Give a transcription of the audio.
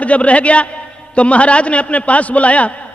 जब रह गया तो महाराज ने अपने पास बुलाया।